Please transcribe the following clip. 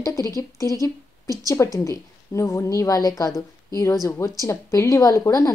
తిరిగి తిరిగి పిచ్చి పట్టింది. నువ్వు నీ వాళ్ళే కాదు, ఈరోజు వచ్చిన పెళ్లి వాళ్ళు కూడా.